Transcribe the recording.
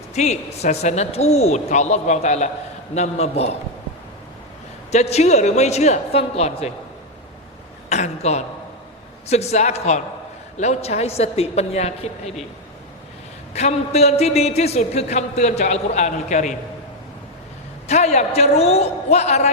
ที่ศาสนทูตของอัลลอฮฺซุบฮานะฮูวะตะอาลานำมาบอก จะเชื่อหรือไม่เชื่อฟังก่อนสิ อ่านก่อน ศึกษาก่อนแล้วใช้สติปัญญาคิดให้ดี คำเตือนที่ดีที่สุดคือคำเตือนจากอัลกุรอานุลกะรีม ถ้าอยากจะรู้ว่าอะไร